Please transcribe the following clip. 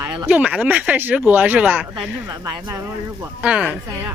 又买了麦饭石锅是吧？在这买麦饭石锅，嗯，三样。